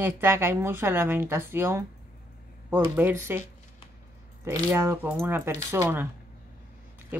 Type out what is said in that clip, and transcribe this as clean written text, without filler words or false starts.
Está que hay mucha lamentación por verse peleado con una persona que